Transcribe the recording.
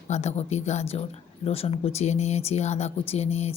বাঁধাকপি, গাজর, রসুন কুচিয়ে নিয়েছি, আদা কুচিয়ে নিয়েছি।